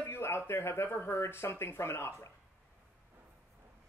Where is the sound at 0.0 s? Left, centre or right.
Left.